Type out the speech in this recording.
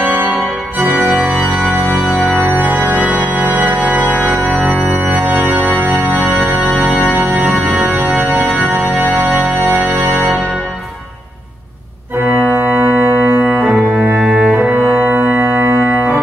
(no speech)